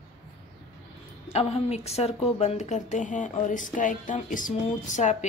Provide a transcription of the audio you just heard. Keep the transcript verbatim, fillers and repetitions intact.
अब हम मिक्सर को बंद करते हैं और इसका एकदम स्मूथ सा।